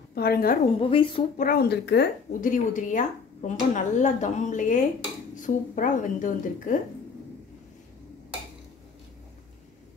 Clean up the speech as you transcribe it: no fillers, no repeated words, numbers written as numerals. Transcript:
பாருங்கள், ரொம்பவே சூப்பராக வந்திருக்கு. உதிரி உதிரியாக ரொம்ப நல்லா தம்லேயே சூப்பராக வந்திருக்கு.